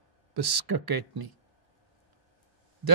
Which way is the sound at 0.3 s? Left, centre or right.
Right.